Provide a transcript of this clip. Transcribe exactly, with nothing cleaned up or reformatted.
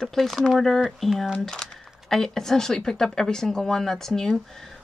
To place an order, and I essentially picked up every single one that's new.